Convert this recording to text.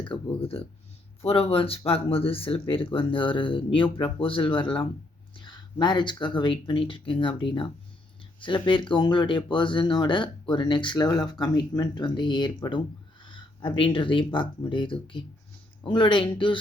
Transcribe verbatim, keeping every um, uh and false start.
இருக்க போகுது. Four of wands பார்க்கும்போது சில பேருக்கு வந்து ஒரு நியூ ப்ரப்போசல் வரலாம். மேரேஜ்க்காக வெயிட் பண்ணிகிட்ருக்கீங்க அப்படின்னா சில பேருக்கு உங்களுடைய பர்சனோட ஒரு next level of commitment வந்து ஏற்படும் அப்படின்றதையும் பார்க்க முடியுது. ஓகே, உங்களோட இன்ட்யூ.